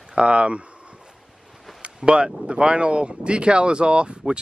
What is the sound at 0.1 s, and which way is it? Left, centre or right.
Speech, right.